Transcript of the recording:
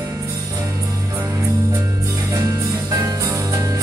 (no speech)